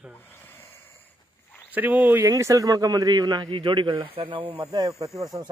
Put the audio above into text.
Sir, ಇವು ಹೆಂಗೆ select ಮಾಡ್ಕೊಂಬಂದ್ರಿ ಇವನ್ನ, ಈ ಜೋಡಿಗಳನ್ನ? ಸರ್, ನಾವು ಮೊದಲೇ ಪ್ರತಿ ವರ್ಷ.